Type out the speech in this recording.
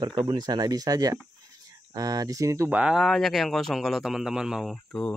Berkebun di sana bisa aja. Di sini tuh banyak yang kosong kalau teman-teman mau. Tuh.